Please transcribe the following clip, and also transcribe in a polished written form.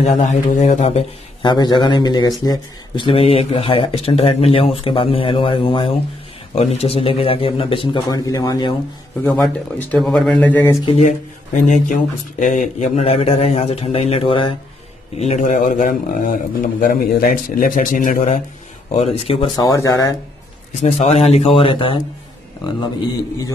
ज़्यादा हाइट हो जाएगा तो यहाँ पे जगह नहीं मिलेगा, इसलिए मैं ये एक स्टैंडर्ड हाइट में लिया हूँ। उसके बाद में हेलो वाले घुमाया हूँ और नीचे से लेके जाके अपना बेसिन का पॉइंट के लिए वहाँ लिया हूँ, क्योंकि but step over bend लग जाएगा, इसके लिए मैं नहीं किया हूँ। ये अपना डायमीटर है, यहाँ से ठंडा इनलेट हो रहा है, और गर्म मतलब गर्म right left side से इनलेट हो रहा है और इसके ऊपर शावर जा रहा है। इसमें शावर यहाँ लिखा हुआ रहता है, मतलब ये जो।